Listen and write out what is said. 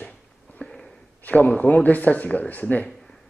しかもこの弟子たちがですね、